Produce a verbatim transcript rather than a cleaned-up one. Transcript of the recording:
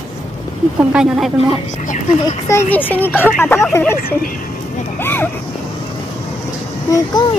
今回のライブもマジエックスワイジー一緒に行こう。頭で一緒に。行こう。